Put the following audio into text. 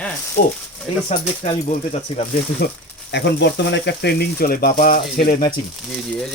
ও, এই সাবজেক্টটা আমি বলতে চাচ্ছিলাম, যেহেতু এখন বর্তমানে একটা ট্রেন্ডিং চলে বাবা ছেলে ম্যাচিং। জি জি, এই।